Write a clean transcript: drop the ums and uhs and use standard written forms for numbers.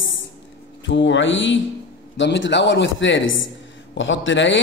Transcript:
تعي، ضميت الأول والثالث واحط العين.